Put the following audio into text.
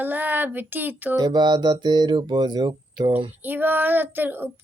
ব্যতীত ইবাদতের উপযুক্ত। ইবাদতের।